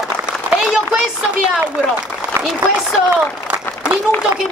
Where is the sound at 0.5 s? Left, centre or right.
Centre.